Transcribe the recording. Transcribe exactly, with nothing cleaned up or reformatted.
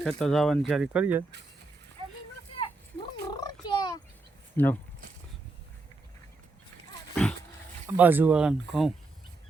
ખેતર જવાની તૈયારી કરીએ. નો બાજુવાળાને ઘઉં.